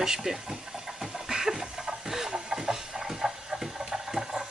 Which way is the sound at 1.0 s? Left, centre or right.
Centre.